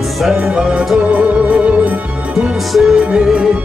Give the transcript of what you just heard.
Salvatore, pour s'aimer.